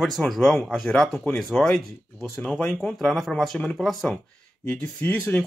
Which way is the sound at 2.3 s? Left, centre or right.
Centre.